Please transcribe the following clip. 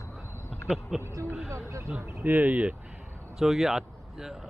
이쪽으로 가보자. 예. 저기.